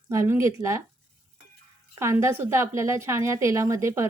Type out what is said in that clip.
घालून घेतला. कांदासुद्धा आपल्याला छान या तेलामध्ये.